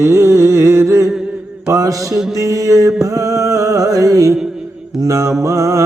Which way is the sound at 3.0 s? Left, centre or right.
Right.